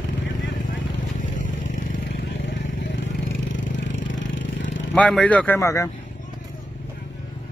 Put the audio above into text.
Mai mấy giờ khai mạc em?